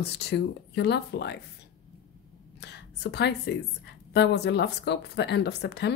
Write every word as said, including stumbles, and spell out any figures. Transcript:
To your love life. So Pisces, that was your love scope for the end of September.